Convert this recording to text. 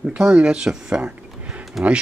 I'm telling you, that's a fact. And I